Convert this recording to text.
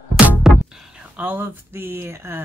All of the